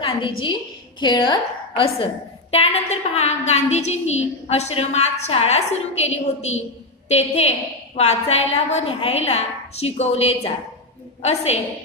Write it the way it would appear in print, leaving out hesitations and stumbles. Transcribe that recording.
गांधीजी खेळत असत. त्यानंतर पहा, गांधीजींनी आश्रमात शाळा सुरू केली होती. तेथे वाचायला व लिहायला शिकवले जात असे.